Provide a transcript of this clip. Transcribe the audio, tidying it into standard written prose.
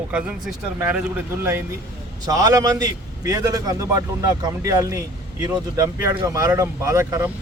Cousin sister marriage కూడా ఇందులో అయింది. చాలామంది పేదలకు అందుబాటులో ఉన్న కమిటీ హాల్ని ఈరోజు డంప్ యార్డ్గా మారడం బాధాకరం.